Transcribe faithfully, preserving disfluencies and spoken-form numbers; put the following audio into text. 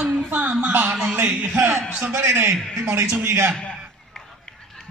花萬里香，送俾你哋，希望你中意嘅。